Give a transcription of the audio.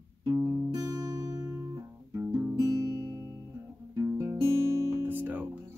That's dope.